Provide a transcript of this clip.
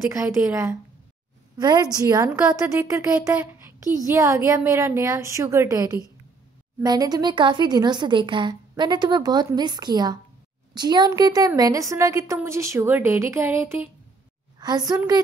दिखाई दे रहा है। वह जियान को आता देखकर कहता है कि ये आ गया मेरा नया शुगर डैडी, मैंने तुम्हें काफ़ी दिनों से देखा है, मैंने तुम्हें बहुत मिस किया। जियान कहता है मैंने सुना कि तुम मुझे शुगर डैडी कह रहे थे। हसुन।